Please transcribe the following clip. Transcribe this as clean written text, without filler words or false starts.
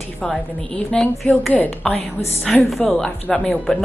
5 in the evening. Feel good. I was so full after that meal, but